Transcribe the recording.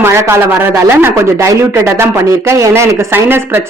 மழை காலம் வர்றதால நான் கொஞ்சம் டைல்யூட்டடா தான் பண்ணியிருக்கேன். ஏன்னா எனக்கு சைனஸ் பிரச்சனை.